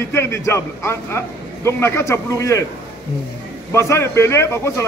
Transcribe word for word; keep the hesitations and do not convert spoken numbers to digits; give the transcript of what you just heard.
Du diable, donc na kati ya pluriel, baza ebele, bakozala.